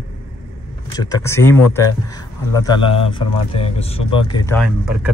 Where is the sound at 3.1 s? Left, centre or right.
Centre.